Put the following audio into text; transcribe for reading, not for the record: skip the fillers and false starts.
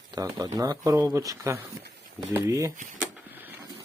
Так, одна коробочка, дві.